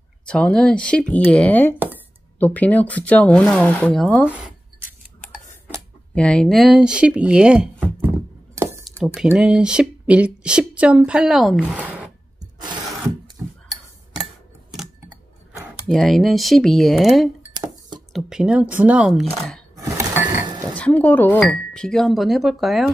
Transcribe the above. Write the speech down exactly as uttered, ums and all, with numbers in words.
저는 십이에 높이는 구 점 오 나오고요. 이 아이는 십이에 높이는 십일, 십 점 팔 나옵니다. 이 아이는 십이에 높이는 구 나옵니다. 자, 참고로 비교 한번 해볼까요?